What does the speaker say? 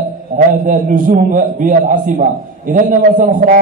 هذا النجوم بالعاصمة. إذا مرة أخرى.